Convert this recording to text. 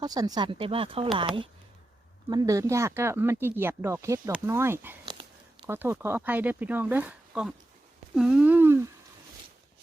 เขาสั่นๆ แต่ว่าเขาหลาย มันเดินยากก็มันจะเหยียบดอกเห็ดดอกน้อย ขอโทษขออภัยเด้อพี่น้องเด้อกล้อง